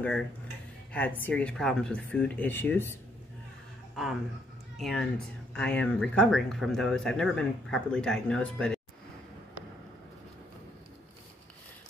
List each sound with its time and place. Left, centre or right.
0.0 s speech: centre
3.9 s speech: centre